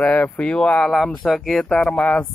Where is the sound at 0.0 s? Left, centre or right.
Centre.